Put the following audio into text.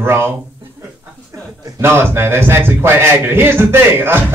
Wrong. No, it's not. That's actually quite accurate. Here's the thing.